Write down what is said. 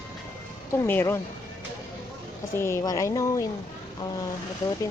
Kung meron. Kasi what I know in the Philippines,